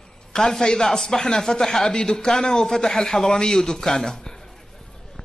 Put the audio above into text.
قال: فإذا أصبحنا فتح أبي دكانه وفتح الحضرمي دكانه.